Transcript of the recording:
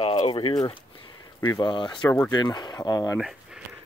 Over here, we've started working on